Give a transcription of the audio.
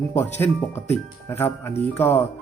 เช่นปกตินะครับ อันนี้ก็